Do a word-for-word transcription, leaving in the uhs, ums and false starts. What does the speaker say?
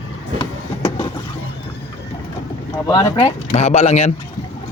Haba na pre? Mahaba lang yan.